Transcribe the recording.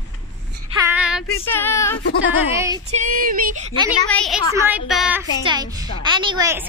Happy birthday to me. Anyway, it's my birthday. Anyway, it's